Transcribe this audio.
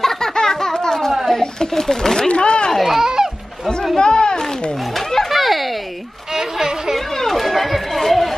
Those are mine. Those are mine. Hey.